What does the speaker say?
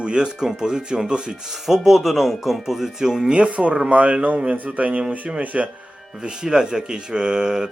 Jest kompozycją dosyć swobodną, kompozycją nieformalną, więc tutaj nie musimy się wysilać jakieś.